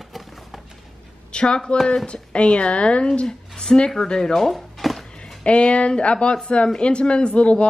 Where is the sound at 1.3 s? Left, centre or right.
Left.